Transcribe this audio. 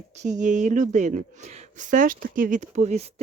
Тієї людини. Все ж таки відповісти.